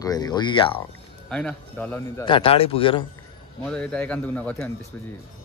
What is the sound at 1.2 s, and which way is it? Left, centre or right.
Speech, centre.